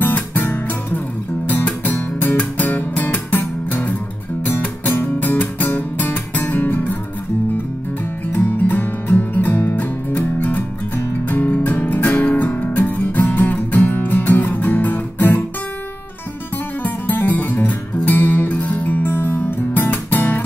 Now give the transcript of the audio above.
(no speech)